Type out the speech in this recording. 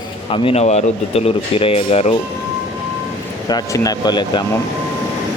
అమ్మినవారు దుత్తలూరు పీరయ్య గారు, రాచిన్నాయపల్లె గ్రామం.